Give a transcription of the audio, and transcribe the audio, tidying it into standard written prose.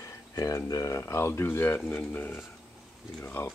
And I'll do that, and then you know, I'll